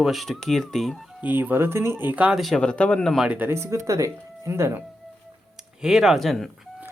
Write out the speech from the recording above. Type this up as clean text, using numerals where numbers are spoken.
ಅಷ್ಟು ಕೀರ್ತಿ ಈ ವರುಥಿನಿ ಏಕಾದಶಿ ವ್ರತವನ್ನು ಮಾಡಿದರೆ ಸಿಗುತ್ತದೆ ಎಂದನು. ಹೇ ರಾಜನ್!